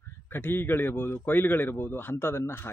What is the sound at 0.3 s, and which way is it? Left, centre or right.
Speech, left.